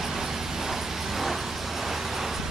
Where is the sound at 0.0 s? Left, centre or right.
Centre.